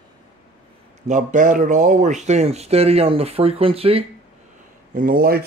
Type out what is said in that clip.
Not bad at all. We're staying steady on the frequency, and the lights